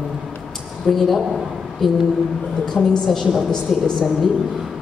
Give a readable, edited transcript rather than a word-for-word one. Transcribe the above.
bring it up in the coming session of the State Assembly.